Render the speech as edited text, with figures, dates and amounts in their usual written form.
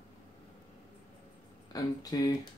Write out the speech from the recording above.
Empty.